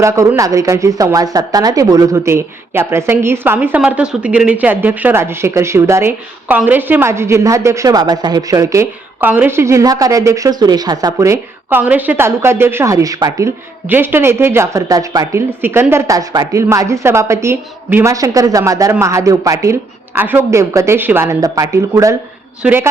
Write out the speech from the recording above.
करून नागरिकांशी संवाद साधताना ते बोलत होते. या प्रसंगी स्वामी समर्थ सुतगिरणीचे अध्यक्ष राजशेखर शिवदारे, काँग्रेसचे माजी जिल्हाध्यक्ष बाबासाहेब शेळके, काँग्रेसचे जिल्हा कार्याध्यक्ष सुरेश हसापुरे, काँग्रेसचे तालुकाध्यक्ष हरीश पाटील, ज्येष्ठ नेते जाफर ताज पाटील, सिकंदर ताज पाटील, माजी सभापती भीमाशंकर जमादार, महादेव पाटील, अशोक देवकते, शिवानंद पाटील कुडल, सुरेखा.